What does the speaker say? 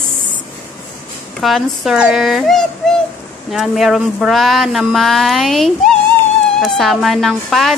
Cancer. Yan, merong bra na may kasama ng pad.